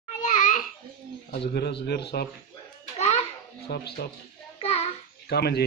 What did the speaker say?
अजगर अजगर साप. का? Shop shop. का? का म्हणजे?